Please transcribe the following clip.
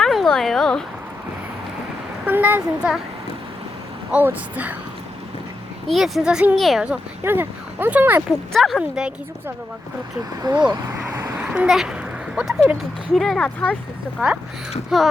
하는 거예요. 근데 진짜, 어우, 진짜 이게 진짜 신기해요. 그래서 이렇게 엄청나게 복잡한데 기숙사도 막 그렇게 있고, 근데 어떻게 이렇게 길을 다 찾을 수 있을까요?